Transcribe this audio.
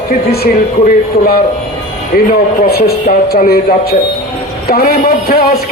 স্থিতিশীল করে তোলার হীন প্রচেষ্টা চালিয়ে যাচ্ছে। তারই মধ্যে আজকে।